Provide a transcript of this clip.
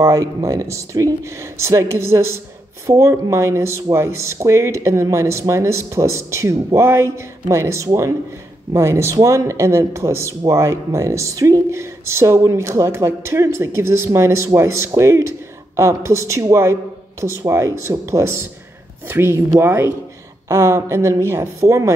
Minus 3. So that gives us 4 minus y squared, and then minus minus plus 2y minus 1 minus 1, and then plus y minus 3. So when we collect like terms, that gives us minus y squared plus 2y plus y, so plus 3y. And then we have 4